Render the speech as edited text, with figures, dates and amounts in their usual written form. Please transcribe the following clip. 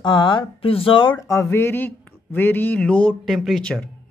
Are preserved a very very low temperature.